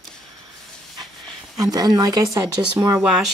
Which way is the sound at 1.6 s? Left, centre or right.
Right.